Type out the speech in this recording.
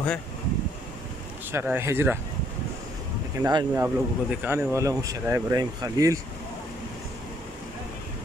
है शराय हिजरा, लेकिन आज मैं आप लोगों को दिखाने वाला हूँ शराय इब्राहिम खलील।